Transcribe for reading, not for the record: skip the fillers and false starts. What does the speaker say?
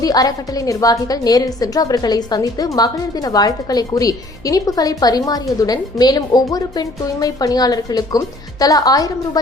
அறக்கட்டளை நிர்வாகிகள் நேரில் சென்று அவர்களை சந்தித்து மகளிர் தின வாழ்த்துக்களை கூறி இனிப்புகளை பரிமாறியதுடன் மேலும் ஒவ்வொரு பெண் தூய்மை பணியாளர்களுக்கும் தலா 1000 ரூபாய்.